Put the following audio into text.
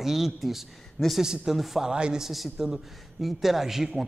Carentes, necessitando falar e necessitando interagir com